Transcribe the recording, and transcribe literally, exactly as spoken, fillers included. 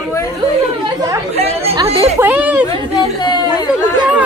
A ver, pues. Muérdele ya.